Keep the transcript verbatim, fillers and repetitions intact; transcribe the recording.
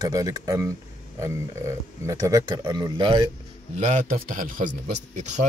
كذلك أن أن نتذكر أنه لا لا تفتح الخزنة، بس إدخال.